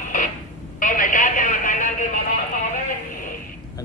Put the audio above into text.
មិនកើតចាំតែណាគេមកដកថតទេ។